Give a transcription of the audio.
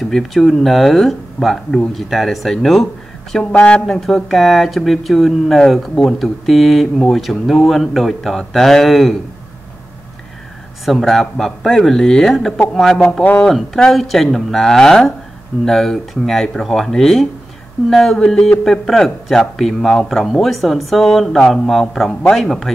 ជម្រាបជូននៅបាទដួងជីតារាសីនោះ ខ្ញុំបាទនឹងធ្វើការជម្រាបជូននៅក្បួនទូទាយមួយចំនួនដូចតទៅ។ សម្រាប់បាទពេលវេលាដែលពុកម៉ែបងប្អូនត្រូវចេញដំណើរនៅថ្ងៃព្រហស្បតិ៍នេះ នៅវេលាពេលព្រឹកចាប់ពីម៉ោង6:00ដល់ម៉ោង8:20។